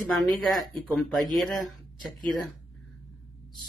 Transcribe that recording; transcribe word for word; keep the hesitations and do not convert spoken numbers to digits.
Amiga y compañera Shakira.